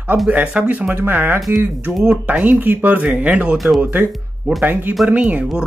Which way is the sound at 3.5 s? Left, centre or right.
Centre.